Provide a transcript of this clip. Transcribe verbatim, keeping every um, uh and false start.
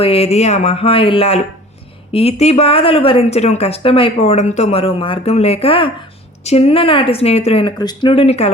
పోయేది ఆ మహా ఇల్లాలు. ఈతి బాధలు భరించడం కష్టమైపోవడంతో మరో మార్గం లేక చిన్ననాటి స్నేహితుడైన కృష్ణుడిని కల.